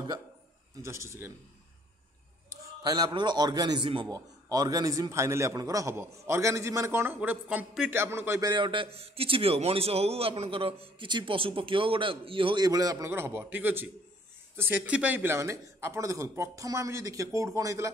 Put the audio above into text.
Just second, final ଆପଣଙ୍କର organism ହେବ। Organism finally ଆପଣଙ୍କର ହେବ। ଅର୍ଗାନିଜିମ୍ ମାନେ କ'ଣ? ଗୋଟେ କମ୍ପ୍ଲିଟ୍ ଆପଣ କହିପାରିବେ ଗୋଟେ କିଛି ବି ହଉ, ମଣିଷ ହଉ, ଆପଣଙ୍କର କିଛି ପଶୁ ପକ୍ଷୀ ହଉ, ଗୋଟେ ଇଏ ହଉ, ଏଇଭଳିଆ ଆପଣଙ୍କର ହେବ। ଠିକ୍ ଅଛି। ତ ସେଥିପାଇଁ ପିଲାମାନେ ଆପଣ ଦେଖନ୍ତୁ, ପ୍ରଥମ ଆମେ ଯଦି ଦେଖିବା କେଉଁଠି କ'ଣ ହେଇଥିଲା।